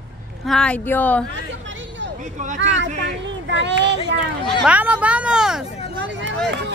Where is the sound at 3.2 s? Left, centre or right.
Right.